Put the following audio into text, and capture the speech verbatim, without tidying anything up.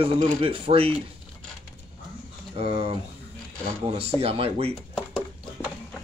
Is a little bit frayed, um, but I'm gonna see. I might wait.